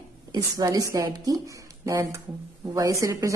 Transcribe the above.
इस वाली स्लेट की लेंथ को। वाई से रिप्रेजेंट।